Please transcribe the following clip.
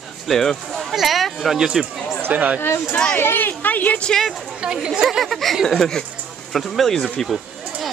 Hello. Hello. You're on YouTube. Say hi. Hi. Hi YouTube. In front of millions of people.